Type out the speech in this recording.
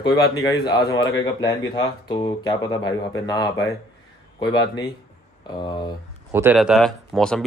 कोई बात नहीं गाइज, आज हमारा कहीं का प्लान भी था तो क्या पता भाई वहाँ पे ना आ पाए, कोई बात नहीं, होते रहता है। मौसम भी।